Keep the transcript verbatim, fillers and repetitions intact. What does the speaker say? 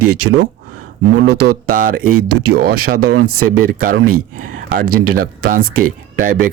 দিয়েছিল। মূলত তার এই দুটি অসাধারণ সেভের কারণেই আর্জেন্টিনা ফ্রান্সকে টাইব্রেকার।